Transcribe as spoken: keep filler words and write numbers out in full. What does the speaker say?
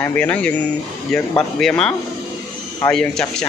មវាហ្នឹងយើងយើងបិទវាមកហើយយើងចាប់ខ្ចៅ។